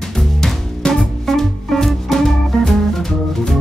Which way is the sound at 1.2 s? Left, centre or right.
Centre.